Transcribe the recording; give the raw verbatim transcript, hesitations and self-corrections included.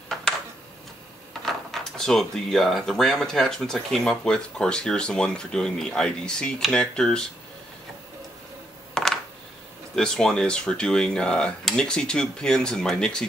So of the, uh, the RAM attachments I came up with, of course, here's the one for doing the I D C connectors. This one is for doing uh, Nixie tube pins, and my Nixie